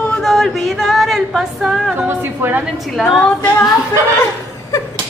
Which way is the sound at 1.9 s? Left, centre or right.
Right.